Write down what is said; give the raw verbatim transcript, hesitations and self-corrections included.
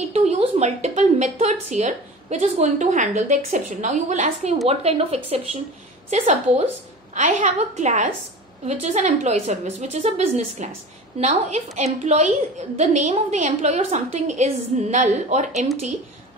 To use multiple methods here which is going to handle the exception. Now you will ask me what kind of exception. Say suppose I have a class which is an employee service, which is a business class. Now if employee, the name of the employee or something is null or empty,